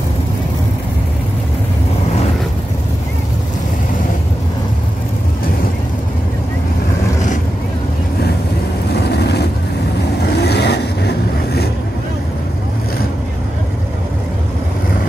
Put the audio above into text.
(no speech)